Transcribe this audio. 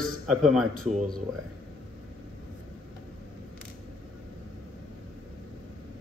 I put my tools away.